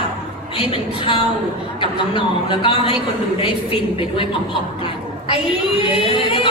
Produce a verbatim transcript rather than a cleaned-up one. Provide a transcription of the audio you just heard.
ให้มันเข้ากับน้องๆ แล้วก็ให้คนดูได้ฟินไปด้วยพร้อมๆกัน ไอ้